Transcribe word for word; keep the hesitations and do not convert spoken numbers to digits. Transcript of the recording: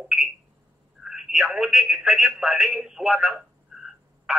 Moke yango nde esali ye malaise wana.